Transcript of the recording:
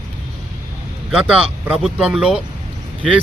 గత ప్రభుత్వంలో.